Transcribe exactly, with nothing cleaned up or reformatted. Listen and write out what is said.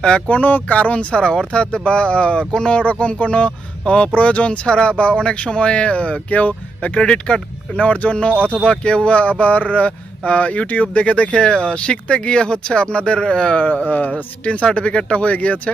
কোনো কারণ ছাড়া, অর্থাৎ বা কোনো রকম কোনো প্রয়োজন ছাড়া, বা অনেক সময় কেউ ক্রেডিট কার্ড নেওয়ার জন্য অথবা কেউ আবার ইউটিউব দেখে দেখে শিখতে গিয়ে হচ্ছে আপনাদের টিন সার্টিফিকেটটা হয়ে গিয়েছে।